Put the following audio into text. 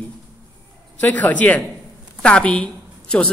所以可见大 B 就是。